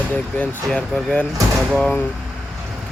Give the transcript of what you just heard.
দেখবেন, শেয়ার করবেন এবং।